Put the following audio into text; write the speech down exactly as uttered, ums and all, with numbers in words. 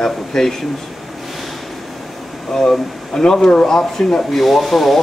Applications. Um, another option that we offer also.